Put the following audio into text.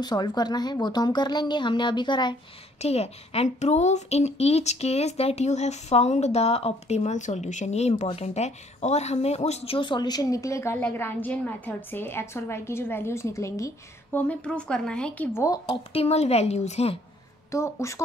Solve करना है, वो तो हम कर लेंगे, हमने अभी करा है, ठीक है। And prove in each case that you have found the optimal solution, ये इंपॉर्टेंट है। और हमें उस जो सॉल्यूशन निकलेगा लैग्रांजियन मेथड से, एक्स और वाई की जो वैल्यूज़ निकलेंगी वो हमें प्रूव करना है कि वो ऑप्टिमल वैल्यूज़ हैं। तो उसको